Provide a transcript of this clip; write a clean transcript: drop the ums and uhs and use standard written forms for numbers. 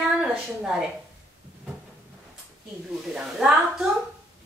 Lascio andare i glutei da un lato.